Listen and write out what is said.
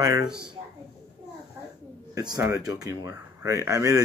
Virus. It's not a joke anymore, right? I made a